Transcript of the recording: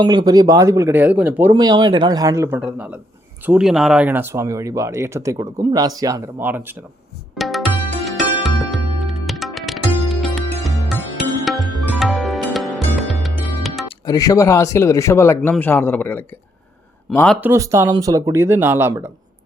உங்களுக்கு பெரிய பாதிப்புகள் கிடையாது. கொஞ்சம் பொறுமையாகவும் இன்றைய நாள் ஹேண்டில் பண்ணுறது நல்லது. சூரிய நாராயண சுவாமி வழிபாடு ஏற்றத்தை கொடுக்கும். ராசியா நிறம் ஆரஞ்சு நிறம். ரிஷப ராசி அல்லது ரிஷப லக்னம் சார்ந்தவர்களுக்கு மாத்ருஸ்தானம் சொல்லக்கூடியது 4ஆம் இடம்.